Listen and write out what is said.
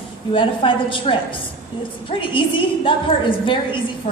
You edify the trips. It's pretty easy. That part is very easy for